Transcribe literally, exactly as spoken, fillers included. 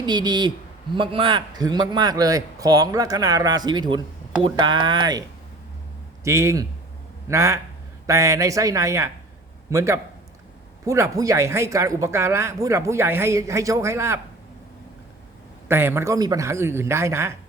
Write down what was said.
ดีๆ มาก ๆ ถึงมาก ๆ เลย ของลัคนาราศีมิถุนพูดได้ จริง นะ แต่ในไส้ในอ่ะเหมือนกับ ผู้หลักผู้ใหญ่ให้การอุปการะผู้หลักผู้ใหญ่ให้ให้โชคให้ลาภ แต่มันก็มีปัญหาอื่น ๆได้นะ